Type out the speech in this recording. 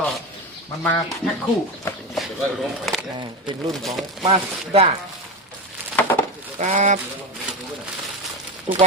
มันมาแพ็คคู่ เป็นรุ่นของ Mazda ครับ ทุกวัน